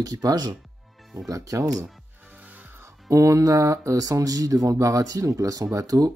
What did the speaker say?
Équipage, donc là 15. On a Sanji devant le Baratie, donc là son bateau.